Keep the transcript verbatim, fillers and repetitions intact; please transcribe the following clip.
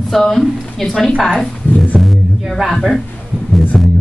So you're twenty-five. Yes, I am. You're a rapper. Yes, I am.